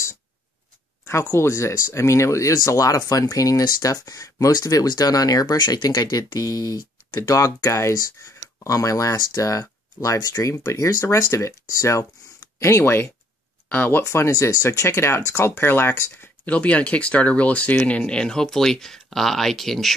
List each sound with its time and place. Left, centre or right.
1.3 s speech: left
14.0 s speech: left
16.4 s speech: centre